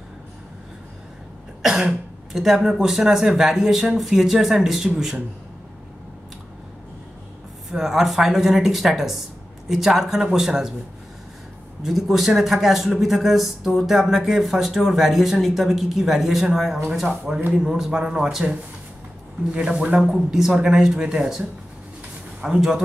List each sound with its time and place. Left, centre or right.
1.6 s speech: centre
7.7 s speech: centre
11.8 s a man's voice: centre